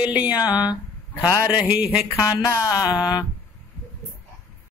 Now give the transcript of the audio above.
बिल्लियाँ खा रही है खाना।